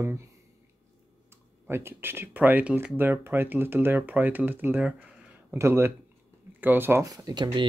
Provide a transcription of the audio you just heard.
Like pry it a little there, pry it a little there, pry it a little there, until it goes off. It can be